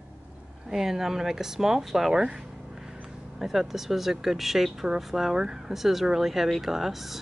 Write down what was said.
And I'm going to make a small flower. I thought this was a good shape for a flower. This is a really heavy glass.